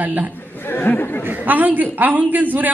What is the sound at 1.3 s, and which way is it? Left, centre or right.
A woman's voice, right.